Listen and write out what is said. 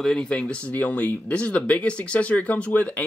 Anything. This is the biggest accessory it comes with,